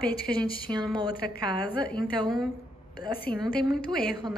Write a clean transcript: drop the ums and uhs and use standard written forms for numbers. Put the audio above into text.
Tapete que a gente tinha numa outra casa, então, assim, não tem muito erro, né?